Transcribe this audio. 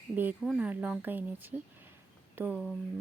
বেগুন আর লঙ্কা এনেছি। তো।